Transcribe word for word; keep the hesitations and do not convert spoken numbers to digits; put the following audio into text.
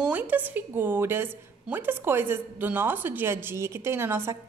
Muitas figuras, muitas coisas do nosso dia a dia que tem na nossa